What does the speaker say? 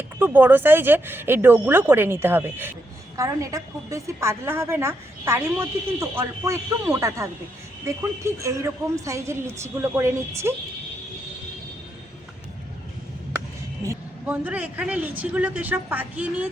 একটু বড় সাইজের এই ডোগুলো করে নিতে হবে, কারণ এটা খুব বেশি পাতলা হবে না, তারই মধ্যে কিন্তু অল্প একটু মোটা থাকবে। দেখুন ঠিক এই রকম সাইজের লিচিগুলো করে নিচ্ছি। বন্ধুরা, এখানে লিচিগুলোকে সব পাকিয়ে নিয়ে।